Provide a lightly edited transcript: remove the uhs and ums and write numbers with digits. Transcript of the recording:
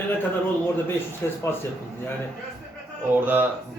Gelene kadar oğlum orada 500 kez pas yapıldı yani. Orada.